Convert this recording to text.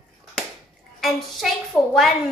And shake for 1